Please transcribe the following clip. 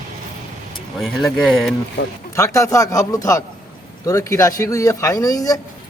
ওই হলে গে। থাক থাক থাক হাবলু থাক, তোরা কি রাশি গুইয়ে ফাইন হয়ে যায়।